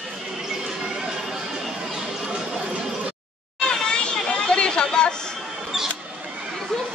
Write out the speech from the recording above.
लवकर ये, शाबास.